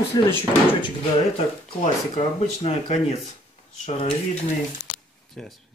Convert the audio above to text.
Следующий крючочек, да, это классика обычная, конец шаровидный. Сейчас.